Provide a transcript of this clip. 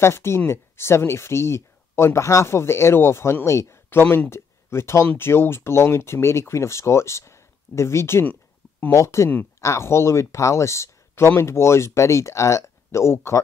1573, on behalf of the Earl of Huntly, Drummond returned jewels belonging to Mary Queen of Scots, the Regent Morton at Holyrood Palace. Drummond was buried at the Old Kirk.